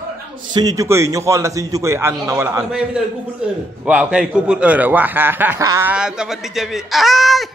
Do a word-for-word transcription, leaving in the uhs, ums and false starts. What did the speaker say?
Suñu jukko yi, ñu xool na suñu jukko yi ànd na wala ànd. Waaw kay, couple heure waa sama D J bi.